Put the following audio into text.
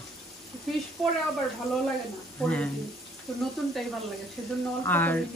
Fish পরে আবার ভালো লাগে না, পরের দিন তো নতুনটাই ভালো লাগে, সেজন্য অল্প। আর।